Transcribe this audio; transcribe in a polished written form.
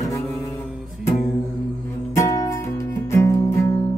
Love you.